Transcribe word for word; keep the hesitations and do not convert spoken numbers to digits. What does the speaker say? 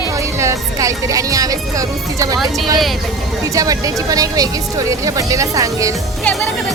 होईलच काहीतरी आणि यावेळेस करूच. तिच्या बड्डेची पण तिच्या बड्डेची पण एक वेगळी स्टोरी आहे, तिच्या बड्डेला सांगेल.